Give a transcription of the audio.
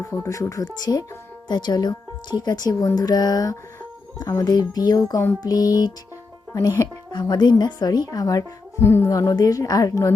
Photoshoot হচ্ছে। তা চলো ঠিক আছে বন্ধুরা, আমাদের বিয়েও কমপ্লিট, মানে আমাদের না, সরি, আমার ননদের আর।